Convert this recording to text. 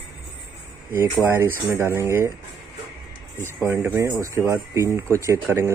एक वायर इसमें डालेंगे इस पॉइंट में, उसके बाद पिन को चेक करेंगे।